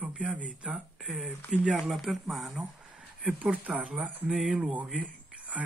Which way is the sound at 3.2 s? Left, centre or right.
Right.